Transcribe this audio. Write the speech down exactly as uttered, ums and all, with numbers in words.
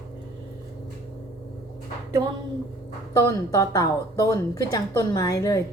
ต้น ต้นต่อเต่าต้นคือจังต้นไม้เลย